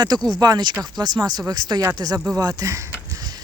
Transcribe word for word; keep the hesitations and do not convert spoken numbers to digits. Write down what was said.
Таку в баночках в пластмасових стояти, забивати.